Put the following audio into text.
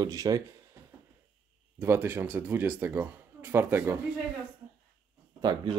Dzisiaj 2024. Bliżej wiosny. Tak, bliżej.